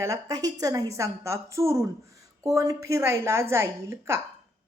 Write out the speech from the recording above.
काहीच नाही सांगता चोरून कोण फिरायला जाईल का?